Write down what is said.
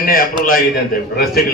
Approval ಆಗಿದೆ ಅಂತ ಹೇಳ್ಬಿಟ್ಟು ರಸ್ತೆಗಳು.